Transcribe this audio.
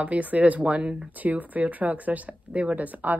Obviously, there's 1, 2 field trucks. They would just